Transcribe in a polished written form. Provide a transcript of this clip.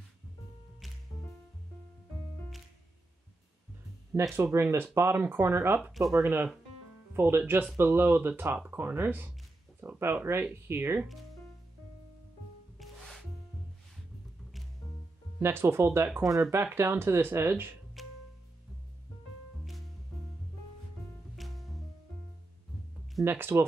Next, we'll bring this bottom corner up, but we're going to fold it just below the top corners. So about right here. Next, we'll fold that corner back down to this edge. Next, we'll